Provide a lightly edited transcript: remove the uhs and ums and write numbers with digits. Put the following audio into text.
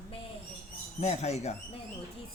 แม่ แม่ใครอีกอะ แม่หนูที่